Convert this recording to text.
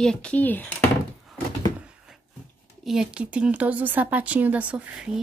E aqui tem todos os sapatinhos da Sofia.